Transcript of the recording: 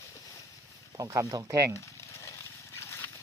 ทองคำทองแท่ง